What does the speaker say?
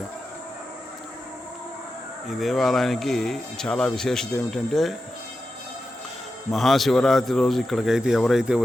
ఈ దేవాలయానికి చాలా విశేషత ఏమిటంటే, మహాశివరాత్రి రోజు ఇక్కడికైతే ఎవరైతే